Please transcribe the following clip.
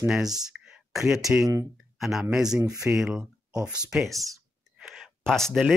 Creating an amazing feel of space. Past the